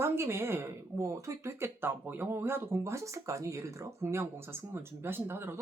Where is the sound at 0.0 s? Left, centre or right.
Right.